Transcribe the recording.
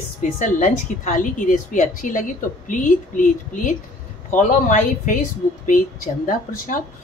Special lunch की थाली की रेसिपी अच्छी लगी तो please please please follow my Facebook page Chanda Prasad.